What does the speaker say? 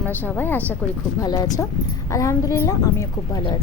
তোমরা সবাই? আশা করি খুব ভালো আছো। আলহামদুলিল্লাহ, আমিও খুব ভালো আছি।